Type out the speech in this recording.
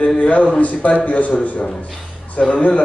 Delegado municipal pidió soluciones. Se reunió la